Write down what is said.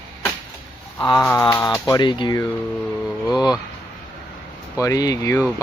આ પડી ગયું, પડી ગયું.